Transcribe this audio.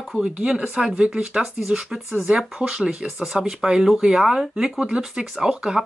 Korrigieren ist halt wirklich, dass diese Spitze sehr puschelig ist. Das habe ich bei L'Oreal Liquid Lipsticks auch gehabt.